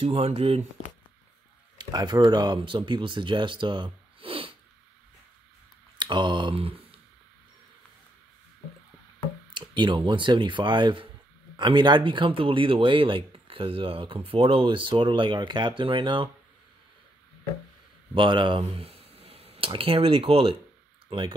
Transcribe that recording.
200. I've heard some people suggest you know, 175. I mean, I'd be comfortable either way, like, because Conforto is sort of like our captain right now. But I can't really call it. Like,